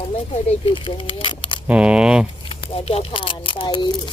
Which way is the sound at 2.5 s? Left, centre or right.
Left.